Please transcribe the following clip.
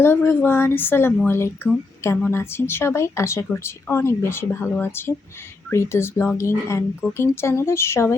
Hello everyone, আসসালামু আলাইকুম। কেমন আছেন সবাই? আশা করছি অনেক বেশি ভালো আছেন। ঋতুস blogging and cooking চ্যানেলে সবাই।